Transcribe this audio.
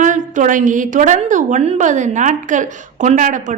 தொடங்கி தொடர்ந்து 9 நாட்கள் கொண்டாடப்படும்.